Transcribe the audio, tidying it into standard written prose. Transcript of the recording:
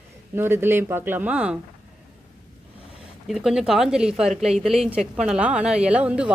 இன்னொரு இதுலேயும் பார்க்கலாமா? இது கொஞ்சம் காஞ்ச லீஃபாக இருக்குல்ல, இதுலேயும் செக் பண்ணலாம். ஆனால் இலை வந்து